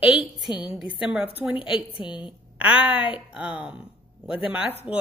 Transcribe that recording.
December of 2018, I was in my